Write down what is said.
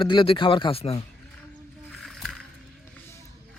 দিলে তুই খাবার খাস না।